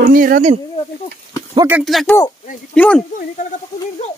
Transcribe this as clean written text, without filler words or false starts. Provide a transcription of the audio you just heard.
Corner natin. Huwag kang tatakbo! Imon! Hindi talaga pa.